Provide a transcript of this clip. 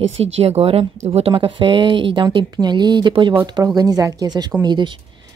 Esse dia agora eu vou tomar café e dar um tempinho ali e depois volto pra organizar aqui essas comidas.